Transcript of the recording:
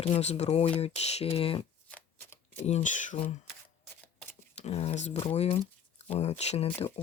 Зброю чи іншу зброю чинити.